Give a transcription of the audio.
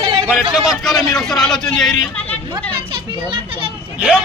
వాళ్ళు ఎట్లా బతకాలో మీరు ఒకసారి ఆలోచన చేయరు. ఏం?